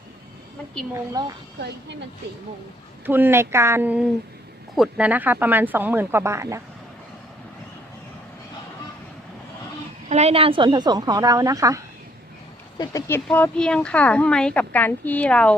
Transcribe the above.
มันกี่โมงแล้วเคยให้มัน4 โมง ทุนในการ ขุดนะคะ ประมาณ 20,000 กว่าบาทนะ ไรนานส่วนผสมของเรานะคะ เศรษฐกิจพอเพียงค่ะคุ้มไหมกับการที่เรา